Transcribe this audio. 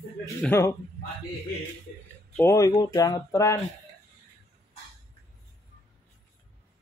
Oh, itu udah ngetren.